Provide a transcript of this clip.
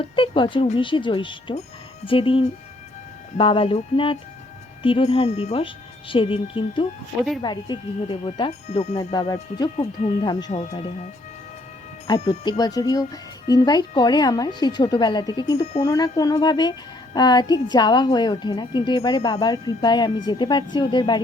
প্রত্যেক বছর 19শে জ্যৈষ্ঠ যেদিন বাবা লোকনাথ তিরোধান দিবস, সেদিন কিন্তু ওদের বাড়িতে গৃহদেবতা লোকনাথ বাবার পুজো খুব ধুমধাম সহকারে হয়। আর প্রত্যেক বছরইও ইনভাইট করে আমার সেই ছোটোবেলা থেকে, কিন্তু কোনো না কোনোভাবে ঠিক যাওয়া হয়ে ওঠে না। কিন্তু এবারে বাবার কৃপায় আমি যেতে পারছি ওদের বাড়ি।